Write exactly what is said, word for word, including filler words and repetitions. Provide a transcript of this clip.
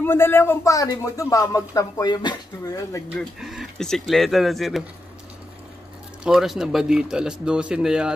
Mo na lang kumpare mo doon, baka magtampo yung mo yan. Nag-bisikleta na si Rim. Oras na ba dito? Alas dose na yata.